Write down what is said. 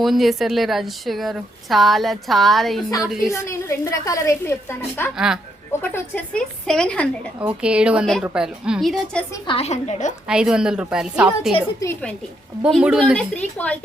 Phone చేశారులే Rajesh గారు, చాలా చాలా ఇన్ని. సాఫ్టీలో నేను రెండు రకాల రేట్లు చెప్తానక్క. ఒకటి వచ్చేసి 700. ఓకే, 700 రూపాయలు. ఇది వచ్చేసి 500. 500 రూపాయలు సాఫ్టీలు. ఇది వచ్చేసి 320. అబ్బో, 300. Three quality.